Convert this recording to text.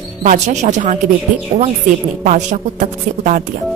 बादशाह शाहजहां के बेटे औरंगजेब ने बादशाह को तख्त से उतार दिया।